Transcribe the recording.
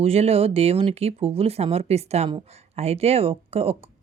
పూజలో దేవునికి పువ్వులు సమర్పిస్తాము. అయితే ఒక్క.